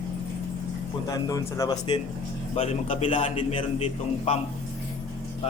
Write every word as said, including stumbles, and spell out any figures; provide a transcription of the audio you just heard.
Puntahan doon sa labas din. Bali magkabilaan din meron ditong pump.